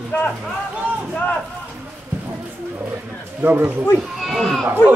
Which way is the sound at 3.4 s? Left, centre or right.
Right.